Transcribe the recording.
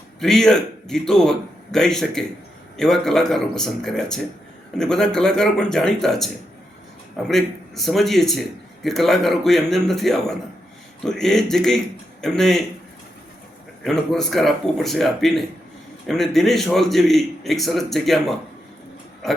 પ્રિય ગીતો ગાઈ શકે એવા કલાકારો પસંદ કર્યા છે અને બધા કલાકારો પણ જાણીતા છે. આપણે સમજીએ છીએ કે કલાકારો કોઈ એમને એમ નથી આવવાના, તો એ જે કંઈ એમને એમનો પુરસ્કાર આપવો પડશે આપીને એમણે દિનેશ હોલ જેવી એક સરસ જગ્યામાં.